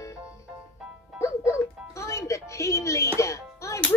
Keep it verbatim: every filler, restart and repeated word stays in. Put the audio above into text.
I'm the team leader. I